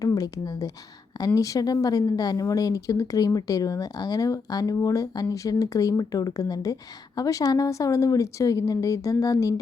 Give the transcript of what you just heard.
വിളിക്കുന്നത്. അനീഷേട്ടൻ പറയുന്നുണ്ട്, അനുമോളെ എനിക്കൊന്ന് ക്രീം ഇട്ട് തരുമെന്ന്. അങ്ങനെ അനുമോള് അനീഷേട്ടന് ക്രീം ഇട്ട് കൊടുക്കുന്നുണ്ട്. അപ്പോൾ ഷാനവാസ് അവിടെ നിന്ന് വിളിച്ചു ചോദിക്കുന്നുണ്ട്, ഇതെന്താ നിന്റെ